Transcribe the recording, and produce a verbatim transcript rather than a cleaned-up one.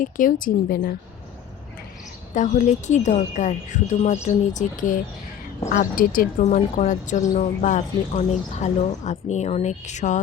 কেউ চিনবে না। তাহলে কি দরকার শুধুমাত্র নিজেকে আপডেটেড প্রমাণ করার জন্য, বা আপনি অনেক ভালো, আপনি অনেক সৎ।